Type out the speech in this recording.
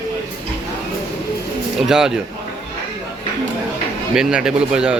જવા દો, બેનના ટેબલ ઉપર જવા.